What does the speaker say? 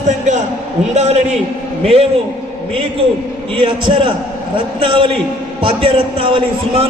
ఉండాలని మేము మీకు ఈ అక్షర రత్నావళి, పద్య రత్నావళి సుమాన్.